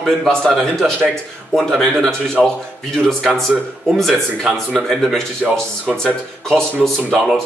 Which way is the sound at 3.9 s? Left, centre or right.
Centre.